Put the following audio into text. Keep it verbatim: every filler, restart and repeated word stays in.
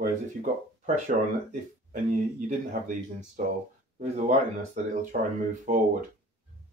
Whereas if you've got pressure on it, if and you, you didn't have these installed, there is a likeliness that it'll try and move forward.